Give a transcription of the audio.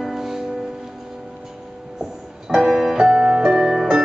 (no speech)